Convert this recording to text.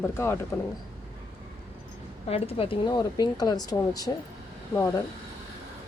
நம்பருக்கு ஆர்டர் பண்ணுங்கள். அடுத்து பார்த்திங்கன்னா ஒரு pink colour stone வச்சு மாடல்.